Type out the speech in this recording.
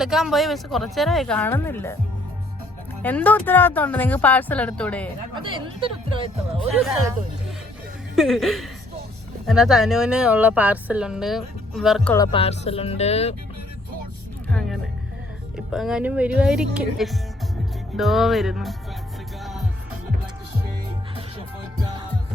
എടുക്കാൻ പോയി, പക്ഷെ കുറച്ചേരമായി കാണുന്നില്ല. എന്തോ ഉത്തരവാദിത്തമുണ്ട് നിങ്ങൾക്ക് പാഴ്സൽ എടുത്തൂടെ? അതിനകത്ത് അനുവിന് ഉള്ള പാർസലുണ്ട്, ഇവർക്കുള്ള പാർസലുണ്ട്. അങ്ങനെ ഇപ്പൊ എങ്ങാനും വരുമായിരിക്കും. ദോ വരുന്നു.